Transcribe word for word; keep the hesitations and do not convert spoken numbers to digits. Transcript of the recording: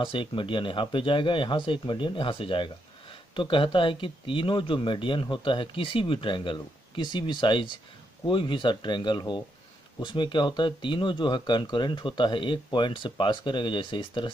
से एक मीडियन यहाँ पे जाएगा, यहाँ से एक मीडियन यहाँ से जाएगा। तो कहता है कि तीनों जो मीडियन होता है किसी भी ट्रायंगल हो, किसी भी साइज, कोई भी सा ट्रायंगल हो, उसमें क्या होता है, तीनों जो है कंकरेंट होता है, एक पॉइंट से पास करेगा, जैसे इस तरह।